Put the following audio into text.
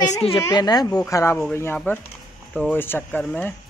इसकी जो पेन है वो ख़राब हो गई यहाँ पर, तो इस चक्कर में।